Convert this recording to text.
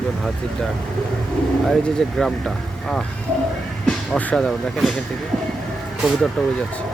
হাতির ডাক। আর এই যে যে গ্রামটা, অসাধারণ। দেখেন এখান থেকে কবুতরটা উড়ে যাচ্ছে।